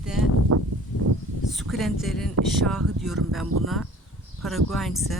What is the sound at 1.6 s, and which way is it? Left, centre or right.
Speech, centre.